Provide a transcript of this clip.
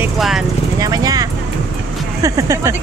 Kwan, manya-manya.